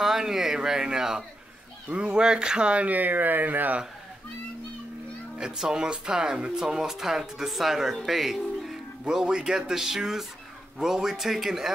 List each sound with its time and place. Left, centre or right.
0.0 s speech: centre; by 3.8 s right
5.4 s speech: centre